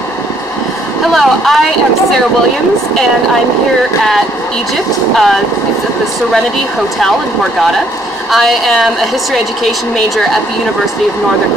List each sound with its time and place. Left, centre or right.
1.1 s speech: centre
5.1 s a woman's voice: centre
8.3 s a woman's voice: centre